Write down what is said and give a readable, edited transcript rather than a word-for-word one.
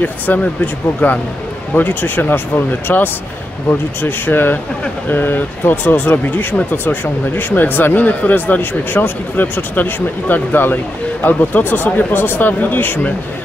Chcemy być bogami, bo liczy się nasz wolny czas, bo liczy się to, co zrobiliśmy, to, co osiągnęliśmy, egzaminy, które zdaliśmy, książki, które przeczytaliśmy i tak dalej. Albo to, co sobie pozostawiliśmy.